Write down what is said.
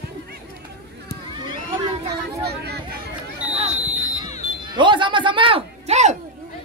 Yo, sama-sama. Cil.